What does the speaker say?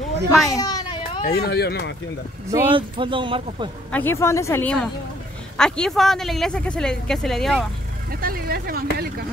Vaya. Ahí no dio, no, Hacienda. Sí. No, fue Don Marcos, pues. Aquí fue donde salimos. Aquí fue donde la iglesia que se le dio. Esta es la iglesia evangélica.